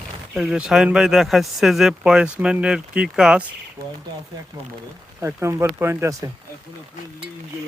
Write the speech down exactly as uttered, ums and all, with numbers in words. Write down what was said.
এই যে শাহিন ভাই দেখাচ্ছে যে পয়েসমেন্টের কি কাজ। পয়েন্টটা আছে এক নম্বরে। এক নম্বর পয়েন্ট আছে। এখন আপনি যদি ইঞ্জিন।